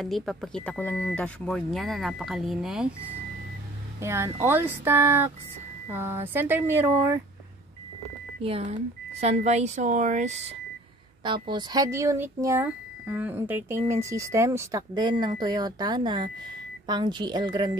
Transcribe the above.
Papakita ko lang yung dashboard niya na napakalinis. Ayan, all stocks, center mirror, ayan, sun visors, tapos head unit niya, entertainment system, stock din ng Toyota na pang GL Grande.